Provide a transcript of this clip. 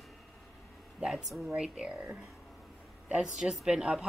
That's right there. That's just been up.